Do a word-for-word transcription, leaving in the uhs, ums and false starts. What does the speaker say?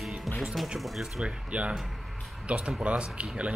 Y me gusta mucho porque yo estuve ya dos temporadas aquí el año.